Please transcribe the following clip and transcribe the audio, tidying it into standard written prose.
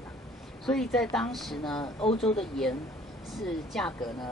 所以在当时呢，欧洲的盐是价格呢。